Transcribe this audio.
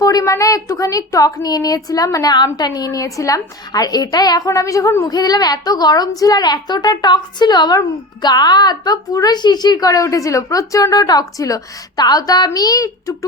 পরিমাণে একটুখানি টক নিয়ে নিয়েছিলাম, মানে আমটা নিয়ে নিয়েছিলাম। আর এটাই এখন আমি যখন মুখে দিলাম, এত গরম ছিল আর এতটা টক ছিল, আমার গা হাত পা পুরো শিরশির করে উঠেছিল, প্রচণ্ড টক ছিল। তাও তো আমি টুকটুক।